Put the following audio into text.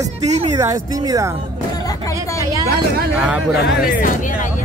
Es tímida, es tímida. Ah, pura madre.